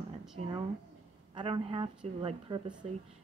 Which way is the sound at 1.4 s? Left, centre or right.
Centre.